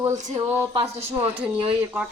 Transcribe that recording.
বলছে ও 5টার সময় ওঠেনি, ওই।